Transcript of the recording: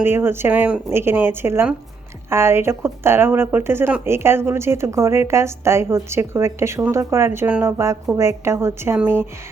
দিয়ে হচ্ছে আমি এঁকে নিয়েছিলাম। আর এটা খুব তাড়াহুড়া করতেছিলাম, এই কাজগুলো যেহেতু ঘরের কাজ, তাই হচ্ছে খুব একটা সুন্দর করার জন্য বা খুব একটা হচ্ছে আমি